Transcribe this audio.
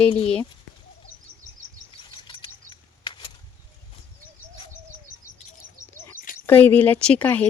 आहे. कैरीला चीक आहे.